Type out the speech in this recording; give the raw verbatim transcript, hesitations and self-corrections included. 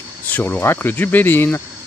Sur l'oracle du Belline.